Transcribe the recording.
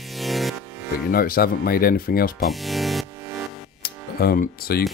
But you notice I haven't made anything else pump. So you